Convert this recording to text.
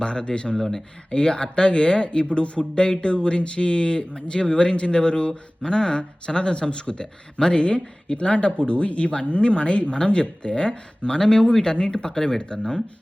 భారతదేశంలోనే. ఇగ అట్లాగే ఇప్పుడు ఫుడ్ డైట్ గురించి మంచిగా వివరించింది ఎవరు? మన సనాతన సంస్కృతే. మరి ఇట్లాంటప్పుడు ఇవన్నీ మనం చెప్తే మనమేమో వీటన్నింటిని పక్కన పెడుతున్నాం.